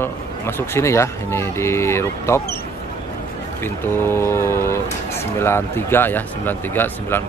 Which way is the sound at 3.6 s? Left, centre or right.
Centre.